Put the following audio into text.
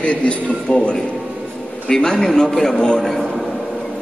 Di stupore, rimane un'opera buona.